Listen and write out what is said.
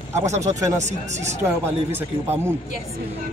Aprè sa m sot fè nan si sitwayen yo pa leve, se ke yo pa moun.